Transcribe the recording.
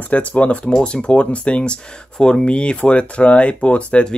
That's one of the most important things for me for a tripod, that we